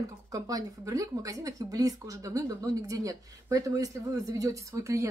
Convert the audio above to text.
Как у компании Faberlic, в магазинах и близко уже давным-давно нигде нет. Поэтому, если вы заведете свой клиент